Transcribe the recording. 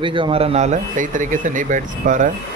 भी जो हमारा नाल है सही तरीके से नहीं बैठ पा रहा है।